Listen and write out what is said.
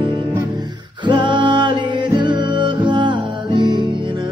खाली दिल खाली।